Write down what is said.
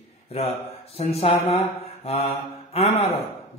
र संसारमा आमा र।